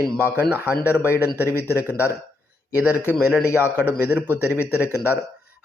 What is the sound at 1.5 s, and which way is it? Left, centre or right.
Speech, left.